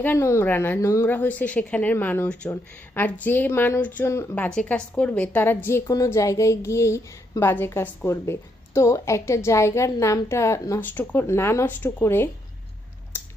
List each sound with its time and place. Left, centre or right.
0.2 s speech: left
0.4 s a woman's voice: left
0.8 s a woman's voice: left
1.0 s a woman's voice: left
3.8 s a woman's voice: left
4.0 s speech: left
4.4 s a woman's voice: centre; by 5.8 s left
6.1 s a woman's voice: left
10.8 s speech: left
13.1 s a sound: left